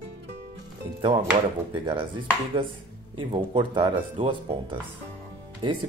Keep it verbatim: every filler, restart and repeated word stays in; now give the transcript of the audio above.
Então agora vou pegar as espigas e vou cortar as duas pontas. Esse